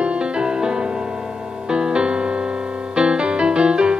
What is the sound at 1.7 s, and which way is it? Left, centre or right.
Music, right.